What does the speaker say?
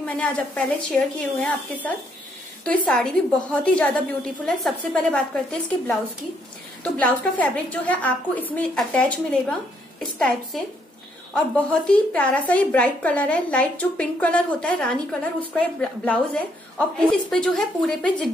मैंने आज पहले शेयर किए हुए हैं आपके साथ। तो ये साड़ी भी बहुत ही ज्यादा ब्यूटीफुल है। सबसे पहले बात करते हैं इसके ब्लाउज की। तो ब्लाउज का फैब्रिक जो है आपको इसमें अटैच मिलेगा इस टाइप से, और बहुत ही प्यारा सा ये ब्राइट कलर है, लाइट जो पिंक कलर होता है, रानी कलर, उसका ये ब्लाउज है। और इस पे जो है पूरे पे।